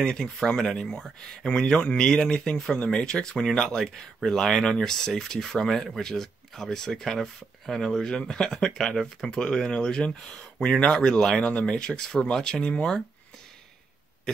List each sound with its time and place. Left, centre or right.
0.0 s speech: centre
1.8 s speech: left
2.0 s speech: centre
3.6 s speech: centre; by 10.9 s left
10.9 s speech: centre